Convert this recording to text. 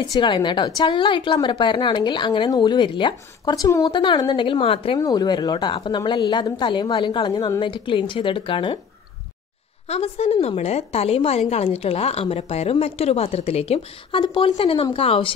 വലിച്ച് കളയുന്നത് കേട്ടോ. ചള്ളായിട്ടുള്ള അമരപ്പയറിനാണെങ്കിൽ അങ്ങനെ നൂല് വരില്ല. കുറച്ച് മൂത്തതാണെന്നുണ്ടെങ്കിൽ മാത്രമേ നൂല് വരുള്ളൂ കേട്ടോ. അപ്പം നമ്മളെല്ലാതും തലയും വാലും കളഞ്ഞ് നന്നായിട്ട് ക്ലീൻ ചെയ്തെടുക്കുകയാണ്. അവസാനം നമ്മൾ തലയും വാലും കളഞ്ഞിട്ടുള്ള അമരപ്പയറും മറ്റൊരു പാത്രത്തിലേക്കും അതുപോലെ തന്നെ നമുക്ക് ആവശ്യം.